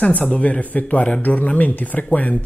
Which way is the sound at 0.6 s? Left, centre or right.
Left.